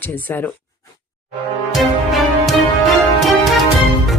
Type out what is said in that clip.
చేశారు.